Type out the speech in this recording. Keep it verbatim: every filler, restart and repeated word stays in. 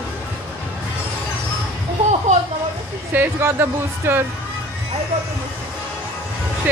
Oh, Shesh got the booster. I got the booster.